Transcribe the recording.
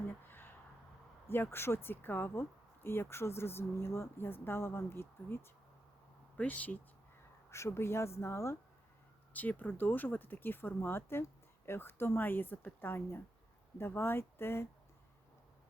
Якщо цікаво і якщо зрозуміло, я дала вам відповідь, пишіть, щоб я знала, чи продовжувати такі формати. Хто має запитання, давайте.